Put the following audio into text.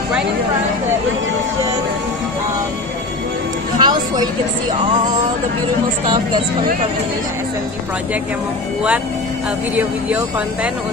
Right in front of the Indonesian house where you can see all the beautiful stuff that's coming from Indonesia. SMG Project yang membuat video-video konten.